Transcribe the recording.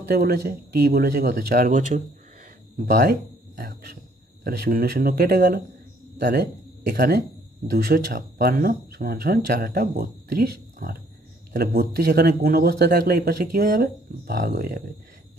বলেছে, টি বলেছে কত? 4 বছর বাই 100। তাহলে শূন্য শূন্য কেটে গেল। তাহলে এখানে 256 সমান সমান 4 আটা 32 আর। তাহলে 32 এখানে গুণ অবস্থা থাকলে এই পাশে কী হয়ে যাবে? ভাগ হয়ে যাবে।